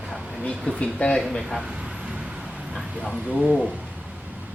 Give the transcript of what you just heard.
ครับ อันนี้คือฟิลเตอร์ใช่ไหมครับ อ่ะลองดู